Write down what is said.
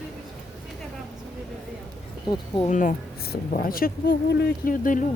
Тут повно собачок вигулюють люди.